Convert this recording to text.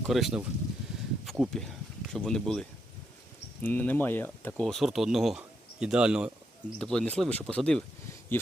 Корисно вкупі, щоб вони були. Немає такого сорту одного ідеального диплоїдної сливи, що посадив і.